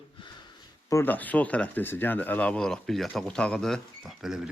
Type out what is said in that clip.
Burada sol tərəfdə isə yenə də əlavə olaraq bir yataq otağıdır. Bax belə bir.